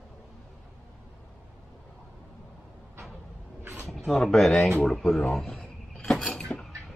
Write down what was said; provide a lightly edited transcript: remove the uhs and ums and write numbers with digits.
It's not a bad angle to put it on.